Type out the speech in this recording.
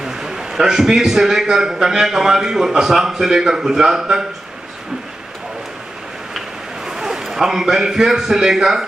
कश्मीर से लेकर कन्याकुमारी और असम से लेकर गुजरात तक, हम वेलफेयर से लेकर।